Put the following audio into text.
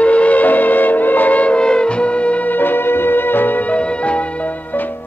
(no speech)